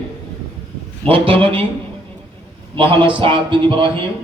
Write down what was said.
মধ্যমণি মোহাম্মদ সাদ বিন ইব্রাহিম।